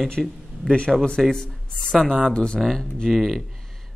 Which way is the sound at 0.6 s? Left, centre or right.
Left.